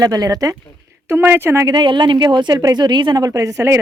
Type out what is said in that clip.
Available ಇರುತ್ತೆ. ತುಂಬಾ ಚೆನ್ನಾಗಿದೆ. ಎಲ್ಲ ನಿಮಗೆ wholesale price, reasonable prices ಎಲ್ಲ ಇರುತ್ತೆ.